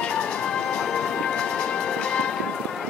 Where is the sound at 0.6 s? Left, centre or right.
Centre.